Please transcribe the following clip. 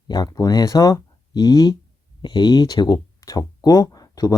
약분해서 2a 제곱 적고 두